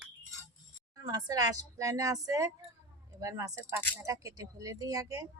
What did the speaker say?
মাছের আঁশ ফেলানো আছে, এবার মাছের পাখনাটা কেটে ফেলে দিই আগে।